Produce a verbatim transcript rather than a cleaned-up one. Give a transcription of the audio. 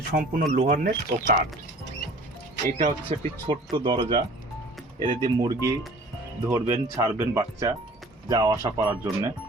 সম্পূর্ণ লোহার নেট ও কাঠ। এটা হচ্ছে একটি ছোট্ট দরজা, এদের দিয়ে মুরগি ধরবেন, ছাড়বেন, বাচ্চা যাওয়া আসা করার জন্যে।